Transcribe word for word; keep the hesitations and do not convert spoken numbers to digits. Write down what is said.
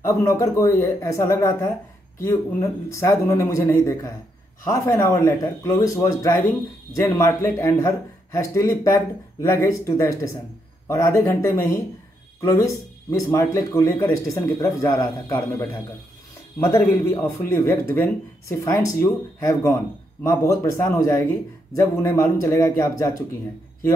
अब नौकर को ऐसा लग रहा था कि उन शायद उन्होंने मुझे नहीं देखा है। Half an hour later, Clovis was driving Jane Martlet and her hastily packed luggage to the station. और आधे घंटे में ही क्लोविस मिस मार्टलेट को लेकर स्टेशन की तरफ जा रहा था कार में बैठाकर। Mother will be awfully vexed when she finds you have gone. माँ बहुत परेशान हो जाएगी जब उन्हें मालूम चलेगा कि आप जा चुकी हैं। ही।